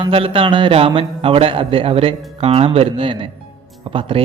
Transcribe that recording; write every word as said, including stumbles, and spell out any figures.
കാലത്താണ് രാമൻ അവിടെ അവരെ കാണാൻ വരുന്നത് തന്നെ. അപ്പോൾ അത്രയും.